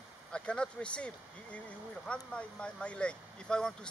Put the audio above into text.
I cannot receive. He will harm my leg. If I want to